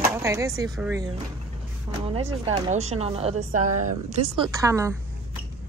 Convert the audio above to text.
Okay, that's it for real. They just got lotion on the other side. This look kind of.